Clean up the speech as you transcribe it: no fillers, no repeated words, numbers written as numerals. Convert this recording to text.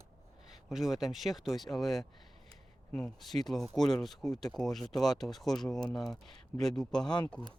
Можливо, там ще хтось, але, ну, світлого кольору, такого жовтуватого, схожого на бляду поганку.